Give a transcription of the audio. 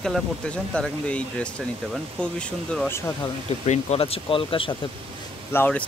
Colour পরতে চান তারা কিন্তু এই ড্রেসটা নিতে পারেন। খুবই সুন্দর অসাধারণ একটি প্রিন্ট করা আছে, কলকার সাথে ফ্লাওয়ার।